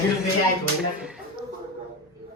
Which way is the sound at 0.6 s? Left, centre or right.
Centre.